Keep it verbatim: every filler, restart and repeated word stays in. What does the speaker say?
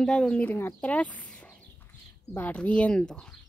Andado, miren, atrás, barriendo.